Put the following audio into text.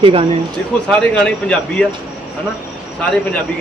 के गाने हैं? देखो, सारे गाने पंजाबी आ, है ना, सारे पंजाबी।